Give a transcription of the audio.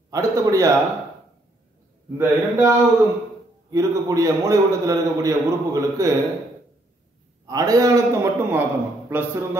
அடுத்தபடியாக இந்த இரண்டாவது இருக்கக்கூடிய மூலைவிட்டத்தில் இருக்கக்கூடிய உறுப்புகளுக்கு அடையாளத்தை மட்டும் மாற்றணும். ப்ளஸ் இருந்தால்.